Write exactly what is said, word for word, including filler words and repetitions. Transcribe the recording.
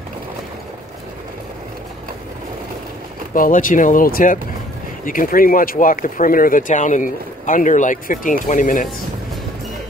But I'll let you know a little tip. You can pretty much walk the perimeter of the town in under like fifteen, twenty minutes.